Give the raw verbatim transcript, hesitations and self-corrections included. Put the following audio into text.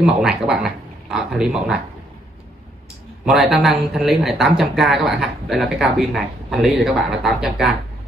Mẫu này các bạn này. Đó, thanh lý mẫu này. Mẫu này Tam đang thanh lý này tám trăm k các bạn ha. Đây là cái cabin này, thanh lý cho các bạn là tám trăm k.